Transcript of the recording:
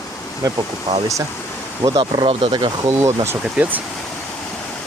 Ми покупалися. Вода, правда, така холодна, що капець.